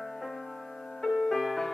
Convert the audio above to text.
(no speech)